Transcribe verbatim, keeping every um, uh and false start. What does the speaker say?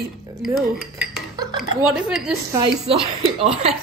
Milk. What if it just tastes like ice?